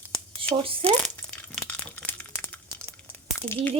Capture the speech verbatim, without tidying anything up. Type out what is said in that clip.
সর্ষে, জিরে।